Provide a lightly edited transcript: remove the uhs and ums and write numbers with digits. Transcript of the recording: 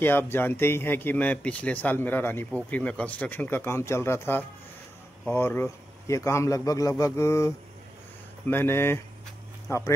कि आप जानते ही हैं कि मैं पिछले साल मेरा रानीपोखरी में कंस्ट्रक्शन का काम चल रहा था और ये काम लगभग मैंने अप्रैल।